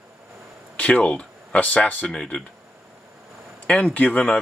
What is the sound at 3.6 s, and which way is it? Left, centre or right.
Speech, centre.